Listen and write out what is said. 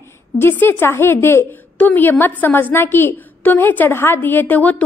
जिसे चाहे दे। तुम ये मत समझना कि तुम्हें चढ़ा दिए तो वो।